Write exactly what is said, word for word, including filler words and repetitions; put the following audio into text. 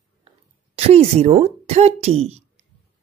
Three zero thirty.